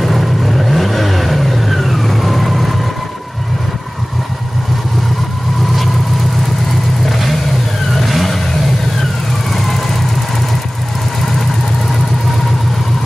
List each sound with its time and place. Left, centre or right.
0.0 s vehicle: centre
7.1 s vehicle: centre